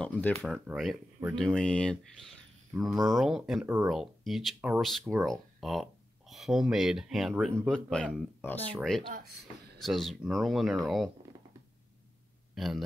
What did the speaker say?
Something different, right? We're doing Merle and Earl, Each Our Squirrel, a homemade handwritten book by us, right? It says Merle and Earl, and